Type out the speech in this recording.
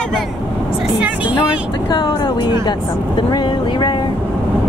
East of North Dakota, we got something really rare.